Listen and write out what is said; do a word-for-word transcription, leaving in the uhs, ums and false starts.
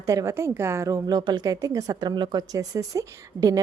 తర్వాత ఇంకా రూమ్ లోపలికి అయితే ఇంకా సత్రంలోకి వచ్చేసేసి డిన్నర్.